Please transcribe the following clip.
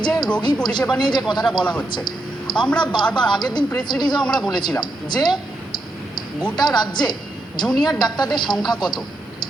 যে রোগী পরিষেবা নিয়ে যে কথাটা বলা হচ্ছে, আমরা বারবার আগের দিন প্রেস রিলিজেও আমরা বলেছিলাম যে গোটা রাজ্যে জুনিয়র ডাক্তারদের সংখ্যা কত।